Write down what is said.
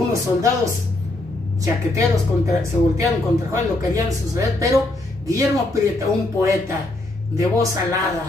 Unos soldados chaqueteros se voltearon contra Juárez, lo querían suceder, pero Guillermo Prieta, un poeta de voz alada,